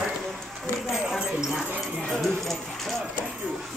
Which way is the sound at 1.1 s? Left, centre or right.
Centre.